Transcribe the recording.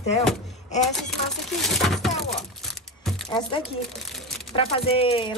É essas massas aqui de pastel, ó. Essa daqui. Pra fazer